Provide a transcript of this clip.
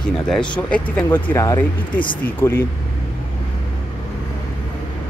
Adesso e ti vengo a tirare i testicoli.